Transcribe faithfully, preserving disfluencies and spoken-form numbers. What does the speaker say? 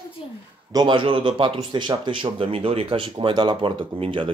Do majorul de patru sute șaptezeci și opt de mii de ori e ca și cum ai dat la poartă cu mingea de.